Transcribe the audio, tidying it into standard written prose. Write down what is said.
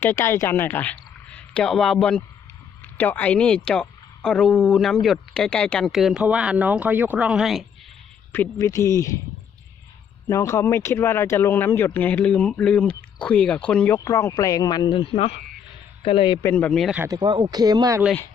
ใกล้ๆกันนะคะ เจาะวาล์วบอล เจาะไอ้นี่เจาะรูน้ำหยดใกล้ๆกันเกิน เพราะว่าน้องเขายกร่องให้ ผิดวิธี น้องเขาไม่คิดว่าเราจะลงน้ำหยดไงลืมคุยกับคนยกร่องแปลงมันเนาะ ก็เลยเป็นแบบนี้แหละค่ะแต่ว่าโอเคมากเลย